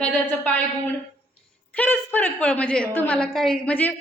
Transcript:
एखाद्याचं पायगुण खरंच फरक पड म्हणजे तुम्हाला काय म्हणजे.